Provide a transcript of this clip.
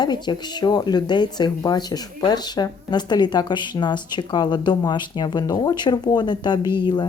Навіть якщо людей цих бачиш вперше. На столі також нас чекало домашнє вино червоне та біле.